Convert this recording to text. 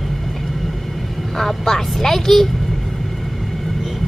Ha, bas lagi.